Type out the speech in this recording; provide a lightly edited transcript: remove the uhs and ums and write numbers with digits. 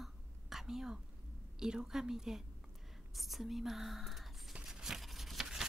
紙を色紙で包みます。